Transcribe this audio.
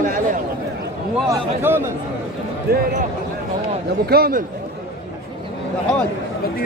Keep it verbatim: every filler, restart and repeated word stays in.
واحد كامل يا أبو كامل يا حاج.